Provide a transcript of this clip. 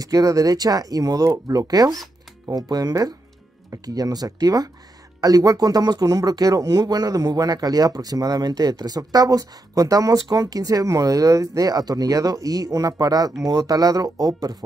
Izquierda, derecha y modo bloqueo. Como pueden ver, aquí ya no se activa. Al igual contamos con un broquero muy bueno, de muy buena calidad, aproximadamente de 3 octavos. Contamos con 15 modalidades de atornillado y una para modo taladro o perforación.